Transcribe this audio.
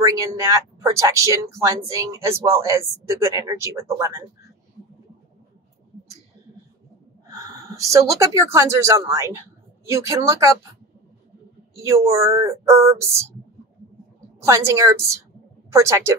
Bring in that protection, cleansing, as well as the good energy with the lemon. So look up your cleansers online. You can look up your herbs, cleansing herbs, protective.